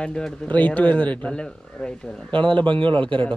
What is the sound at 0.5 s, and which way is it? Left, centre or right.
Speech, left.